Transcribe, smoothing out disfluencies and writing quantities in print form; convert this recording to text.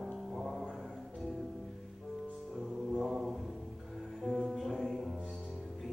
What I do, it's the wrong kind of place to be.